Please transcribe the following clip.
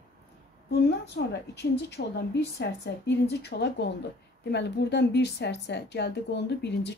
Bundan sonra ikinci koldan bir sərçə birinci kola qondu. Deməli, buradan bir sərçə gəldi, qondu birinci.